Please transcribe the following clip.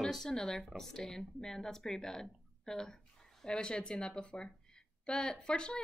Just another stain. Man, that's pretty bad. Ugh. I wish I had seen that before. But fortunately,